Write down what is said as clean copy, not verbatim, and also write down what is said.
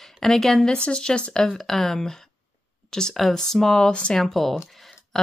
And again, this is just a small sample.